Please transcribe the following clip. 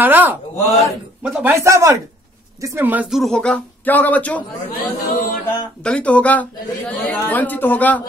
वर्ग मतलब ऐसा वर्ग जिसमें मजदूर होगा, क्या होगा बच्चों? दलित होगा, वंचित होगा।